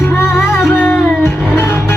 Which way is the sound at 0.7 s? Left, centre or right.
Left.